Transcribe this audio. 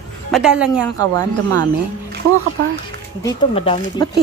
Madalang yung kawan, dumami. Kuha ka pa. Dito, madami dito. Ba't?